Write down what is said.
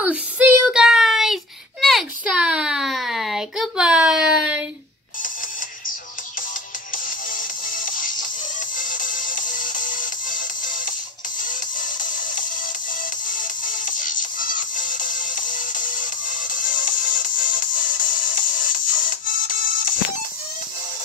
See you guys next time. Goodbye.